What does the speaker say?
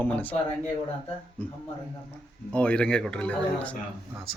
ಅಪ್ಪ ರಂಗೇಗೌಡ ಅಂತ, ಅಮ್ಮ ರಂಗಮ್ಮ. ಓ, ಈ ರಂಗೇಗೌಡರು ಇಲ್ಲಿ ಸರ್. ಹಾಂ ಸರ್.